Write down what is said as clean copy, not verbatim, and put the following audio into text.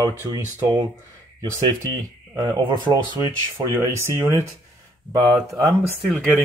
How to install your safety overflow switch for your AC unit, but I'm still getting